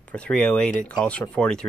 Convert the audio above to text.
For 308, it calls for 43.